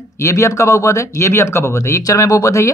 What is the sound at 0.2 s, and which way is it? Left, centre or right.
Speech, left.